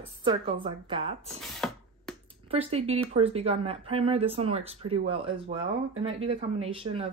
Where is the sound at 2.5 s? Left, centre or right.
Centre.